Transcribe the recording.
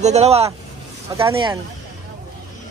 Dalawa. Magkano yan?